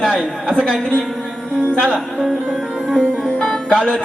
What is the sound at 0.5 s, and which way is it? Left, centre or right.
Speech, left.